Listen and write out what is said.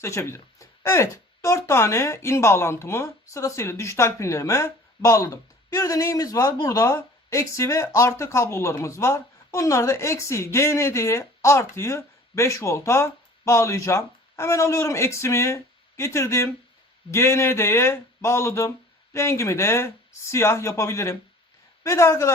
Seçebilirim. Evet, 4 tane in bağlantımı sırasıyla dijital pinlerime bağladım. Bir de neyimiz var? Burada eksi ve artı kablolarımız var. Bunları da eksiyi GND'ye, artıyı 5 volta bağlayacağım. Hemen alıyorum eksimi, getirdim. GND'ye bağladım. Rengimi de siyah yapabilirim. Ve de arkadaşlar.